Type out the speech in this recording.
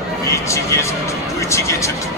위치기의 전투, 물치기의 전투.